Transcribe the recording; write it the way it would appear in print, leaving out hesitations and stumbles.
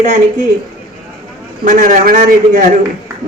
చేయడానికి మన రమణారెడ్డి గారు.